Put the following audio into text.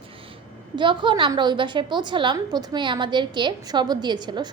যখন আমরা ওই বাসায় পৌঁছালাম, প্রথমে আমাদেরকে শরবত দিয়েছিল।